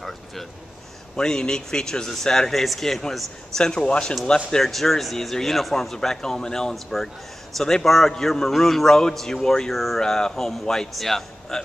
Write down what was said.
Hard as we could. One of the unique features of Saturday's game was Central Washington left their jerseys, their uniforms were back home in Ellensburg. So they borrowed your maroon roads, you wore your home whites. Yeah.